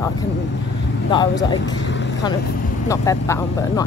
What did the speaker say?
I was like kind of not bedbound, but not